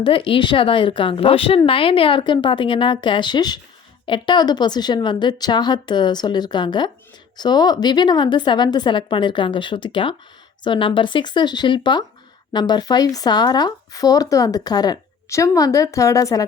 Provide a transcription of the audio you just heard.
வந்து ஈஷா தான் இருக்காங்க. பொசிஷன் 9 யாருக்குன்னு பார்த்தீங்கன்னா கேஷிஷ். 8வது பொசிஷன் வந்து சாஹத் சொல்லியிருக்காங்க. ஸோ விவினை வந்து 7th select பண்ணியிருக்காங்க Shruthika. So number 6 Shilpa, number 5 Sara, 4th வந்து கரண். சும் வந்து தேர்டாக செலக்ட்.